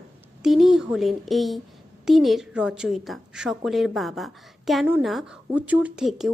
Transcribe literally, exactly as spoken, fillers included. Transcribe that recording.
তিনিই হলেন এই তিনের রচয়িতা, সকলের বাবা। কেননা উঁচুর থেকে।